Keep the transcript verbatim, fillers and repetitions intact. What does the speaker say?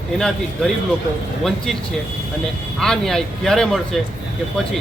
એનાથી ગરીબ લોકો વંચિત છે અને આ ન્યાય ક્યારે મળશે કે પછી?